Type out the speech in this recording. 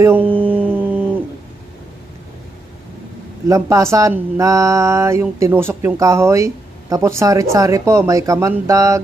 Yung lampasan na yung tinusok yung kahoy. Tapos sari-sari po, may kamandag.